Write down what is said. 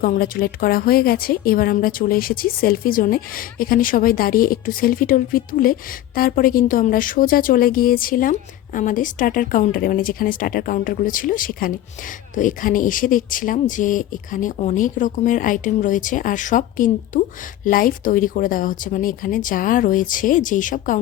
Congratulate করা হয়ে গেছে। এবার আমরা চলে এসেছি সেলফি জোনে। এখানে সবাই দাঁড়িয়ে একটু সেলফি টেলফি তুলে তারপরে কিন্তু আমরা সোজা চলে গিয়েছিলাম আমাদের স্টার্টার কাউন্টারে, মানে যেখানে স্টার্টার কাউন্টারগুলো ছিল সেখানে। তো এখানে এসে দেখছিলাম যে এখানে অনেক রকমের আইটেম রয়েছে আর সব কিন্তু লাইভ তৈরি করে দেওয়া হচ্ছে, মানে এখানে যা রয়েছে যেই সব।